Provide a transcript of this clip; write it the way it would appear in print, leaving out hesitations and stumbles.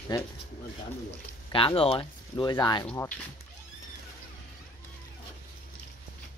Đấy. Cám rồi, đuôi dài cũng hot.